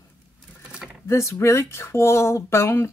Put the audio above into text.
This really cool bone